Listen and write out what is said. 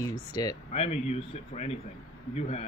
Used it. I haven't used it for anything. You have.